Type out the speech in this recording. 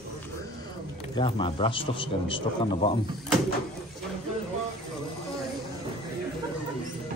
Yeah, my brass stuff's getting stuck on the bottom.